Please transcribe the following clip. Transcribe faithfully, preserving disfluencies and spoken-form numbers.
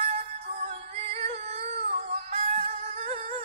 تذل من.